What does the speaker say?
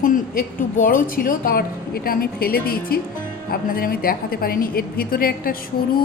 একটু বড় ছিল, তার এটা আমি ফেলে দিয়েছি, আপনাদের আমি দেখাতে পারিনি। এর ভিতরে একটা সরু